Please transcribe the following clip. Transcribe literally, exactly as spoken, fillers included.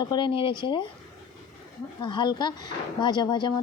করে নেড়ে চেড়ে হালকা ভাজা ভাজা মতো।